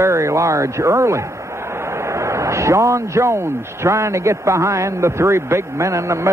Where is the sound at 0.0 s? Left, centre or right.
Right.